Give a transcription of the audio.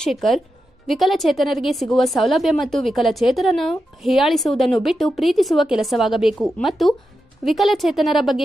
ಶೇಖರ್ ವಿಕಲಚೇತನರಿಗೆ ಸಿಗುವ ಸೌಲಭ್ಯ ಮತ್ತು ವಿಕಲಚೇತನರನ್ನು ಹೀಯಾಳಿಸುವುದನ್ನು ಬಿಟ್ಟು ಪ್ರೀತಿಸುವ ಕೆಲಸವಾಗಬೇಕು ಮತ್ತು ವಿಕಲಚೇತನರ ಬಗ್ಗೆ.